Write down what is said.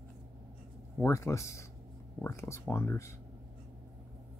Worthless, worthless wonders.